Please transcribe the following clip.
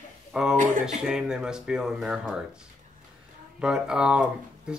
Oh, the shame they must feel in their hearts. But this